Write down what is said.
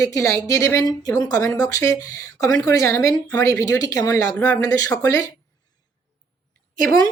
একটি লাইক দিয়ে দেবেন এবং কমেন্ট বক্সে কমেন্ট করে জানাবেন আমার এই ভিডিওটি কেমন লাগলো আপনাদের সকলের। এবং।